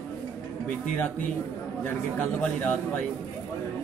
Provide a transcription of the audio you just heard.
بیتی راتی، یعنی کہ کل والی رات بھائی۔